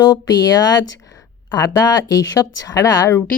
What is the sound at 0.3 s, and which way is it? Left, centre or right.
Speech, left.